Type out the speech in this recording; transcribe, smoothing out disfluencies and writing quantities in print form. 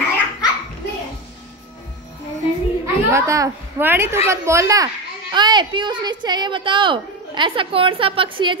बता वाणी, तू मत बोलना। ओए पीयूष निश्चय, ये बताओ ऐसा कौन सा पक्षी है?